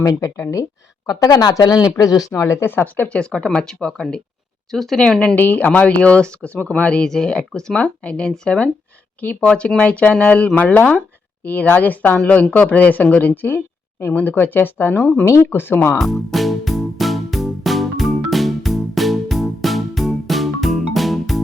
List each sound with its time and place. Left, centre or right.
0.0 s speech: left
2.3 s speech: left
2.6 s speech: left
3.2 s speech: centre
5.2 s speech: left
14.9 s speech: centre
15.4 s speech: left
16.0 s music: centre